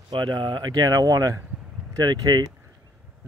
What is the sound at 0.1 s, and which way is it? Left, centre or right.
Speech, right.